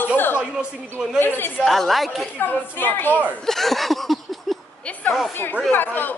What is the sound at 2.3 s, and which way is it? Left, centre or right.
Speech, left.